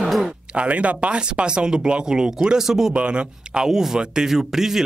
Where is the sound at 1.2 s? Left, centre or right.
Right.